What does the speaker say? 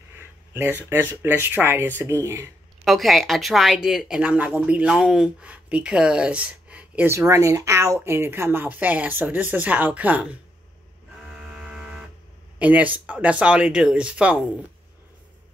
Let's try this again. Okay, I tried it, and I'm not going to be long because it's running out and it come out fast. So this is how it come. And that's all it do is foam.